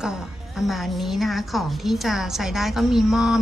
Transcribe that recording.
ก็ประมาณนี้นะคะ ของที่จะใช้ได้ก็มีหม้อ